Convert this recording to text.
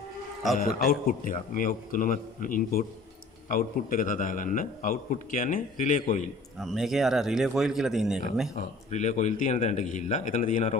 Output එකක්. මේ තුනම ඉන්පුට් අවුට්පුට් එක හදාගන්න. අවුට්පුට් කියන්නේ රිලේ කොයිල්. මේකේ අර රිලේ කොයිල් කියලා තියෙන එක නේ. ඔව්, රිලේ කොයිල් තියෙන තැනට ගිහිල්ලා එතන තියෙන අර.